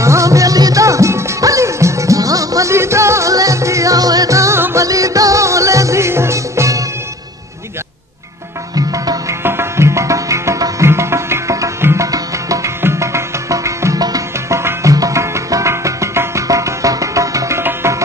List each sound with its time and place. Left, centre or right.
0.0 s music: right
2.7 s music: right
8.7 s music: right
9.4 s music: right
12.1 s music: right
12.8 s music: right
14.5 s music: right
14.9 s music: right
17.6 s music: right